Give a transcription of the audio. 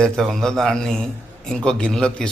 ఏదైతే ఉందో దాన్ని ఇంకో గిన్నెలోకి.